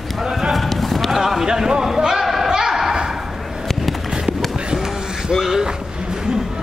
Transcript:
Ah, mirá, no.